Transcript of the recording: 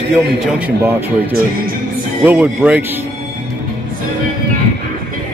Steel Me junction box right there. Wilwood brakes.